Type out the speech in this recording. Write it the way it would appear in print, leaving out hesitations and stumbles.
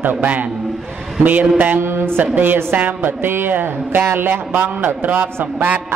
ទៅបាន មានទាំងសទ្ធាសម្បទា ការលះបង់នៅទ្រព្យសម្បត្តិ។